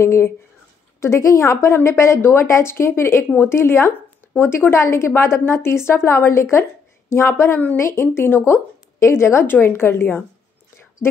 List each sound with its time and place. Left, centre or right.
0.0 s a woman's voice: left